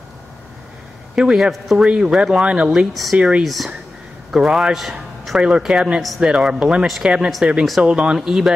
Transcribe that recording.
Here we have three Redline Elite Series garage trailer cabinets that are blemished cabinets. They're being sold on eBay.